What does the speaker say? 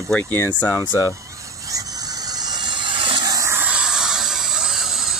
Break in some, so.